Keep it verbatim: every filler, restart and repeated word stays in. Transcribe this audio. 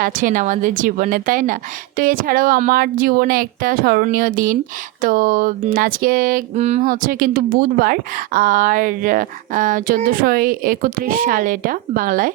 আছেন আমাদের জীবনে, তাই না? তো এছাড়াও আমার জীবনে একটা স্মরণীয় দিন। তো আজকে হচ্ছে কিন্তু বুধবার, আর চোদ্দোশো একত্রিশ সাল এটা বাংলায়।